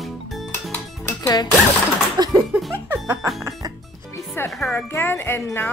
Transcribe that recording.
Okay. Reset her again, and now.